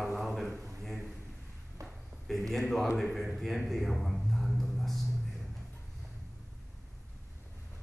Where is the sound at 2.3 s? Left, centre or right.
Centre.